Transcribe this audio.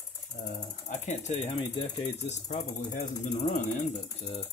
I can't tell you how many decades this probably hasn't been run in, but